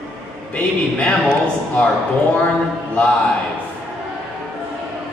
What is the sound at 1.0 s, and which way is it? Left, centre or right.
Speech, centre.